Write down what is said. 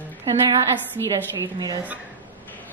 And they're not as sweet as cherry tomatoes.